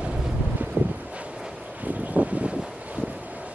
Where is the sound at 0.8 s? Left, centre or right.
Right.